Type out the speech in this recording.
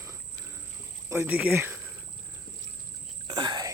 ওইদিকে।